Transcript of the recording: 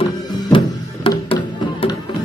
(no speech)